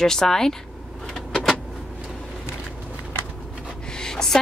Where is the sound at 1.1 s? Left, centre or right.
Centre.